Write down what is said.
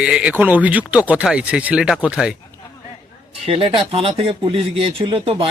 এখন অভিযুক্ত কোথায়? সেই ছেলেটা কোথায়? ছেলেটা থানা থেকে পুলিশ গিয়েছিল তো।